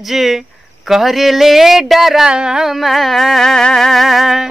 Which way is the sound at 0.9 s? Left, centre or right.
Centre.